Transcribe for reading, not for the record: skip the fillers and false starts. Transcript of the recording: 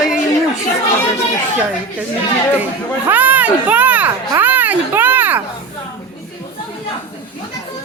Имущество захищаєте, не дітей. Ганьба! Ганьба!